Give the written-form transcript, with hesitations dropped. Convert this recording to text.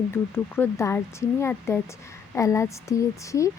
দু টুকরো দারচিনি আর এলাচ দিয়েছি।